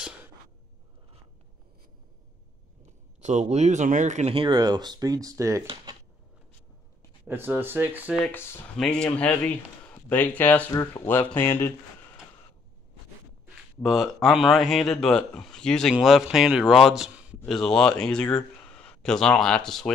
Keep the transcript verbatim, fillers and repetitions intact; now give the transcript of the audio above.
It's a Lew's American Hero Speed Stick. It's a six six medium heavy bait caster, left-handed. But I'm right-handed, but using left-handed rods is a lot easier because I don't have to switch.